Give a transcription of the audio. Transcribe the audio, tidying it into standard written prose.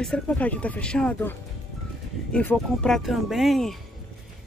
Será que o mercadinho tá fechado? E vou comprar também.